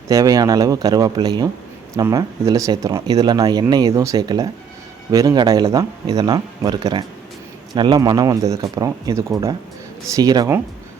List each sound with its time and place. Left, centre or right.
0.1 s speech: centre